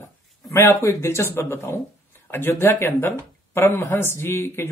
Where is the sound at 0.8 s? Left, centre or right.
Left.